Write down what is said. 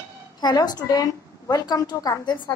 Hello student, welcome to Kamdev.